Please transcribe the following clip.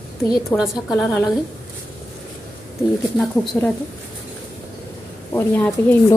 तो ये थोड़ा सा कलर अलग है। तो ये कितना खूबसूरत है। और यहाँ पे ये इंडोर।